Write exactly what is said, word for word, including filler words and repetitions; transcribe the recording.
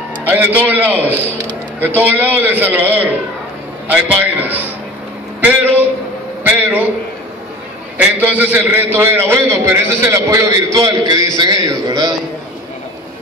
Hay de todos lados, de todos lados de El Salvador, hay páginas. Pero, pero, entonces el reto era, bueno, pero ese es el apoyo virtual que dicen ellos, ¿verdad?